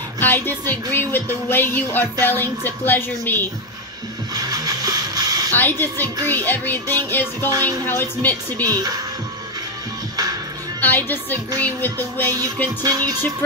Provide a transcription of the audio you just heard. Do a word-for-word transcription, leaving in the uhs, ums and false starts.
I disagree with the way you are failing to pleasure me. I disagree everything is going how it's meant to be. I disagree with the way you continue to